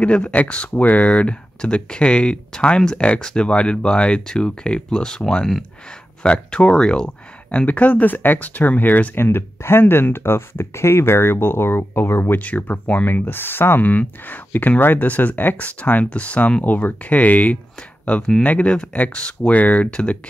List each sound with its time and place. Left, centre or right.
0.0 s speech: left
7.5 s speech: left
12.4 s speech: left